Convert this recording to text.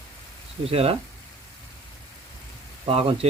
చూసారా, పాకం.